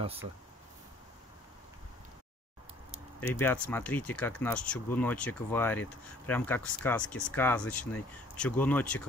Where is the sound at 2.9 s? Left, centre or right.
Centre.